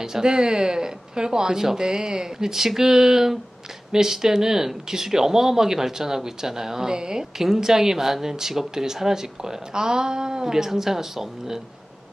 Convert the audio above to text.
아니잖아. 네, 별거 그죠? 아닌데. 근데 지금의 시대는 기술이 어마어마하게 발전하고 있잖아요. 네. 굉장히 많은 직업들이 사라질 거예요. 아. 우리가 상상할 수 없는.